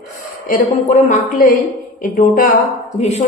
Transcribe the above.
এরকম করে মাখলেই এই ডোটা ভীষণ।